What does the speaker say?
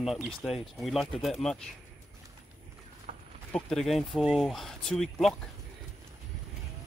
Night we stayed, and we liked it that much. Booked it again for a 2-week block.